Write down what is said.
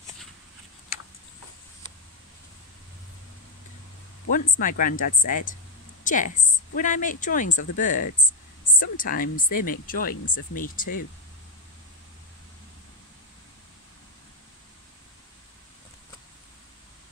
Once my granddad said, "Jess, when I make drawings of the birds, sometimes they make drawings of me too."